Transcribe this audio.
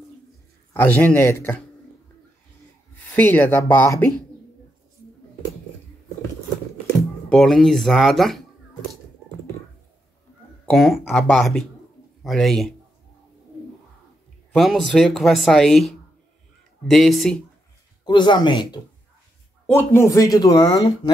A genética, filha da Barbie, polinizada com a Barbie. Olha aí. Vamos ver o que vai sair desse cruzamento. Último vídeo do ano, né?